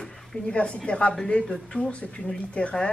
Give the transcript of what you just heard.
L'université Rabelais de Tours, c'est une littéraire.